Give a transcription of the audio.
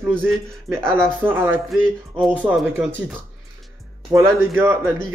Exploser, mais à la fin, à la clé, on ressort avec un titre. Voilà les gars, la Ligue.